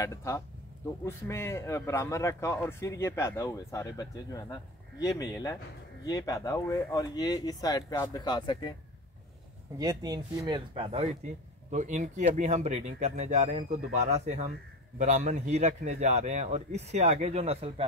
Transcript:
था तो उसमें ब्राह्मण रखा और फिर ये पैदा हुए सारे बच्चे जो है ना, ये मेल हैं, ये पैदा हुए। और ये इस साइड पे आप दिखा सकें, ये 3 फीमेल्स पैदा हुई थी। तो इनकी अभी हम ब्रीडिंग करने जा रहे हैं, इनको दोबारा से हम ब्राह्मण ही रखने जा रहे हैं। और इससे आगे जो नस्ल पैदा